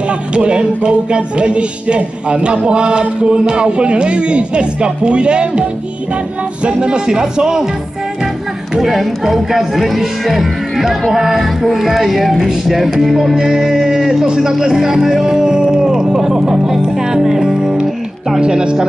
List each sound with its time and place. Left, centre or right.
0.3 s music: right
8.7 s speech: centre
11.1 s music: centre
13.3 s speech: centre
16.9 s music: centre